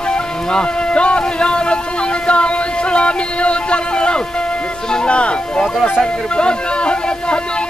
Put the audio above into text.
واہ۔ چار یار رسول دا اسلامی او چرن۔ بسم اللہ۔ حضرت حبیب۔